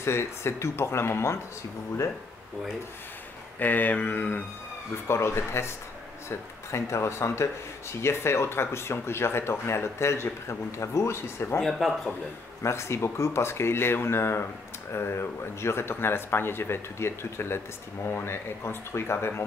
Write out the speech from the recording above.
C'est tout pour le moment, si vous voulez. Oui. We've got all the tests. C'est très intéressant. Si j'ai fait autre question que je retourne à l'hôtel, je prégunte à vous si c'est bon. Il n'y a pas de problème. Merci beaucoup parce qu'il est une. Je retourne à l'Espagne, je vais étudier toutes les testimonies et construire avec mon